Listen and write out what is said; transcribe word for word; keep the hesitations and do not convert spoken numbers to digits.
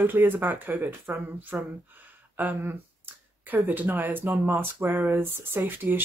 Totally is about COVID, from, from um, COVID deniers, non-mask wearers, safety issues.